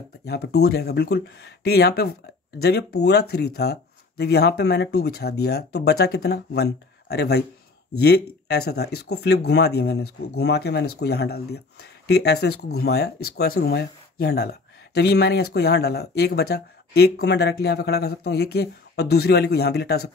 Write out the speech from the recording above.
यहाँ पे 2 हो जाएगा बिल्कुल, ठीक है। यहाँ पे जब ये पूरा 3 था, जब यहाँ पे मैंने 2 बिछा दिया तो बचा कितना, 1। अरे भाई ये ऐसा था, इसको फ्लिप घुमा दिया मैंने, इसको घुमा के मैंने इसको यहाँ डाल दिया, ठीक है। ऐसे इसको घुमाया, इसको ऐसे घुमाया, यहाँ डाला। जब ये मैंने इसको यहाँ डाला, एक बचा, एक को मैं डायरेक्टली यहाँ पे खड़ा कर सकता हूँ, ये किए, और दूसरी वाली को यहाँ भी लटा सकता हूँ।